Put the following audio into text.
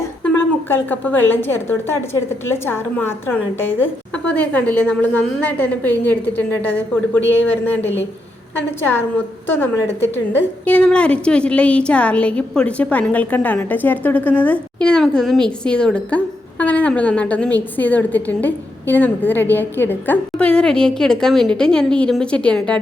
നമ്മൾ 3/4 കപ്പ് വെള്ളം ചേർത്ത് കൊടുത്ത് അടിച്ചെടുത്തിട്ടുള്ള ചാറ് മാത്രമാണ് കേട്ടോ ഇത്. അപ്പോൾ അതേ കണ്ടില്ലേ, നമ്മൾ നന്നായിട്ട് തന്നെ പിഴിഞ്ഞെടുത്തിട്ടുണ്ട് കേട്ടോ. അത് പൊടി പൊടിയായി വരുന്ന കണ്ടില്ലേ, അതിന്റെ ചാറ് മൊത്തം നമ്മൾ എടുത്തിട്ടുണ്ട്. ഇനി നമ്മൾ അരിച്ച് വെച്ചിട്ടുള്ള ഈ ചാറിലേക്ക് പൊടിച്ച പനങ്കൽക്കണ്ടാണ് കേട്ടോ ചേർത്ത് കൊടുക്കുന്നത്. ഇനി നമുക്കിതൊന്ന് മിക്സ് ചെയ്ത് കൊടുക്കാം. അങ്ങനെ നമ്മൾ നന്നായിട്ടൊന്ന് മിക്സ് ചെയ്ത് കൊടുത്തിട്ടുണ്ട്. ഇനി നമുക്കിത് റെഡിയാക്കി എടുക്കാം. അപ്പോൾ ഇത് റെഡിയാക്കി എടുക്കാൻ വേണ്ടിയിട്ട് ഞാനൊരു ഇരുമ്പ് ചട്ടിയാണ് കേട്ടോ.